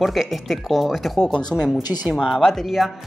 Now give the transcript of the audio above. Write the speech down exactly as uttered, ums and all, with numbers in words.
porque este, este juego consume muchísima batería.